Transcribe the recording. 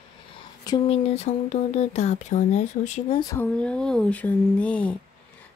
주 믿는 성도들 다 전할 소식은 성령이 오셨네.